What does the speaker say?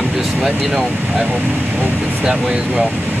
I'm just letting you know. I hope it's that way as well.